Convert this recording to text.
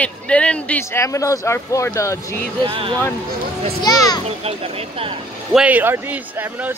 Didn't these aminos are for the Jesus one? Yeah. Wait, are these aminos?